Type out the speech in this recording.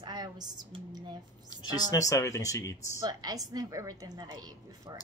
I always sniff stuff. She sniffs everything she eats. But I sniff everything that I eat before.